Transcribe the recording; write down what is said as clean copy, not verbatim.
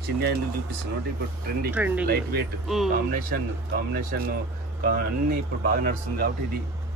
చినియా ఎందుకు చూపిస్తున్నాం అంటే ఇప్పుడు trending, light weight combination అన్ని ఇప్పుడు బాగా నడుస్తుంది కాబట్టి ఇది.